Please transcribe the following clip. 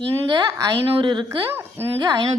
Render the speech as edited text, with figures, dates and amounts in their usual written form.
இங்கே 500 இருக்குது, இங்கே 500.